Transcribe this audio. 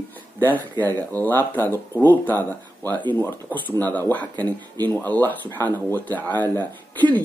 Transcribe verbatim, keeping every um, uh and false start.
Daakhilkaaga, laabtaada, quluubtaada waa inuu arto ku sugnaadaa waxa kani inuu Allah subxaanahu wa tacaala keliya.